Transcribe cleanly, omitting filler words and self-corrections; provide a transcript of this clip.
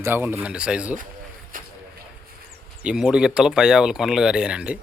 దాకుంటుందండి size. ఈ 3 గిత్తలు పయ్యావుల కొండలు గారేనండి.